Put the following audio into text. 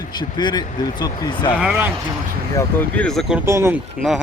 4950. На гарантії машина. І автомобіль за кордоном на